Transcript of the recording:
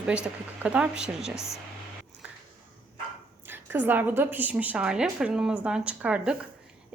5 dakika kadar pişireceğiz. Kızlar, bu da pişmiş hali. Fırınımızdan çıkardık.